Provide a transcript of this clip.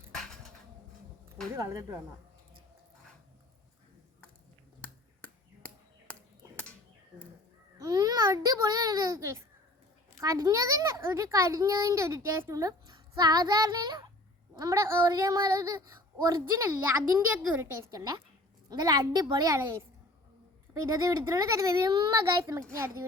ഒരു കളഞ്ഞിട്ട് വേണം. അടിപൊളിയാണ് ഗൈസ്. കരിഞ്ഞതിന് ഒരു കരിഞ്ഞതിന്റെ ഒരു ടേസ്റ്റ് ഉണ്ട്. സാധാരണ നമ്മുടെ ഒറിജിനൽ ഇല്ല, അതിന്റെയൊക്കെ ഒരു ടേസ്റ്റ് ഉണ്ട്. ഇതെല്ലാം അടിപൊളിയാണ് ഗൈസ്. അപ്പോൾ ഇതത് എടുത്തിട്ടുള്ള തരും ഗൈസ്. നമുക്ക് ഇനി അടുത്ത.